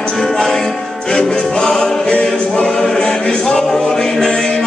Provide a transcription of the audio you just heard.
To fame, through His blood, His word, and His holy name.